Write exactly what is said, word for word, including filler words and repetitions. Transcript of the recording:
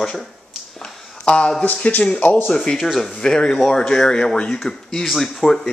Uh, this kitchen also features a very large area where you could easily put